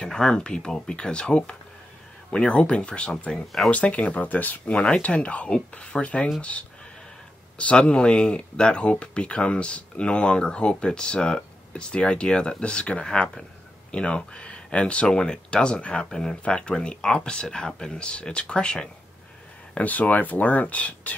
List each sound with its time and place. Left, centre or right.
0.0 s speech: centre
7.5 s speech: left
19.7 s speech: left